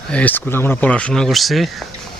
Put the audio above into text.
এই স্কুলে আমরা পড়াশোনা করছি।